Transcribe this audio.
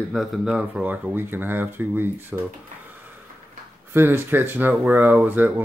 Get nothing done for like a week and a half, 2 weeks. So finished catching up where I was at when